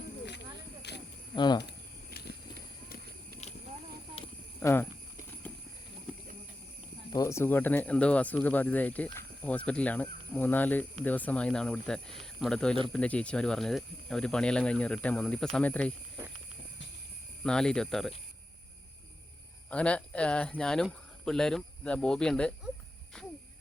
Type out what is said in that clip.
ആണോ? ആ, അപ്പോൾ സുഖേട്ടന് എന്തോ അസുഖബാധിതയായിട്ട് ഹോസ്പിറ്റലിലാണ്. 3-4 ദിവസമായി എന്നാണ് ഇവിടുത്തെ നമ്മുടെ തൊഴിലുറപ്പിന്റെ ചേച്ചിമാർ പറഞ്ഞത്. അവർ പണിയെല്ലാം കഴിഞ്ഞ് റിട്ടേൺ പോകുന്നത്. ഇപ്പോൾ സമയം എത്രയായി? 4:26. അങ്ങനെ ഞാനും പിള്ളേരും ഇതാ ബോബിയുണ്ട്.